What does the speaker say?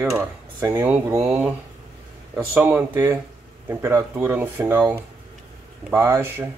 Ó, sem nenhum grumo. É só manter a temperatura no final baixa.